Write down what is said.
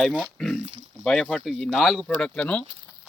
బయోఫర్ట్ ఈ 4 ప్రోడక్ట్లను.